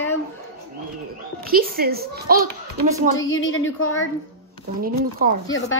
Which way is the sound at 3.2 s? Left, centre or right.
Left.